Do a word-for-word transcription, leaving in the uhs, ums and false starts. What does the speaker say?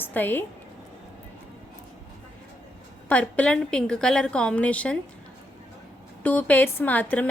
వస్తాయి. Purple and pink colour combination, two pairs మాత్రమే.